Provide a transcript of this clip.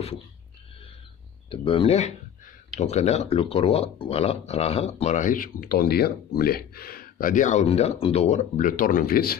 تبعوا مليح. Donc أنا la courroie voilà راها ما راهيش مطونديه مليح. غادي عاود نبدا ندور ب le tournevis.